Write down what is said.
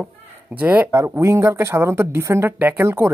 যে আর উইঙ্গারকে সাধারণত defender tackle করে।